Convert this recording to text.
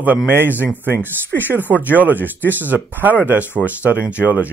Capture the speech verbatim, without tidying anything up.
Amazing things, especially for geologists. This is a paradise for studying geology.